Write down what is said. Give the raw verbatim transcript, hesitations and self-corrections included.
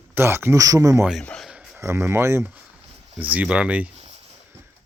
Так, ну що ми маємо? А ми маємо зібраний.